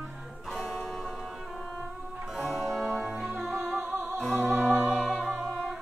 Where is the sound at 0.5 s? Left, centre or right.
Centre.